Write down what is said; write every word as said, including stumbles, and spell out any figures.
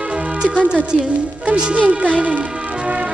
这款绝情，敢是应该的？